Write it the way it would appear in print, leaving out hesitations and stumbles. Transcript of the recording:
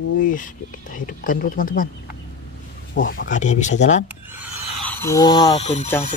Wih, yuk kita hidupkan dulu teman-teman. Wah, apakah dia bisa jalan? Wah, kencang.